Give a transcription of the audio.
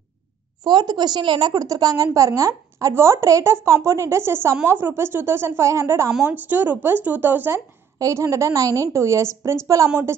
Fourth கொஸ்டினில் என்ன கொடுத்துருக்காங்கன்னு பாருங்கள். At what rate of compound interest a sum of rupees 2500 amounts to rupees 2809 in 2 years? Principal amount is